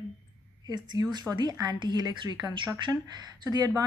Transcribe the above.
It's used for the antihelix reconstruction. So the